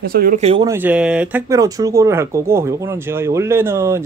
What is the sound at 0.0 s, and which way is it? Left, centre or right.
Speech, right.